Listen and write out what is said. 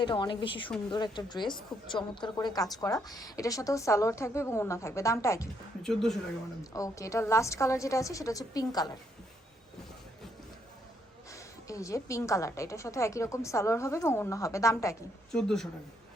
এটা অনেক বেশি সুন্দর একটা ড্রেস, খুব চমৎকার করে কাজ করা। এটার সাথেও সালোয়ার থাকবে এবং ওড়না থাকবে। দামটা একই? 1400 টাকা ম্যাডাম। ওকে, এটা লাস্ট কালার যেটা আছে সেটা হচ্ছে পিঙ্ক কালার। এই যে পিঙ্ক কালারটা, এটার সাথে একই রকম সালোয়ার হবে এবং ওড়না হবে। দামটা একই? 1400 টাকা।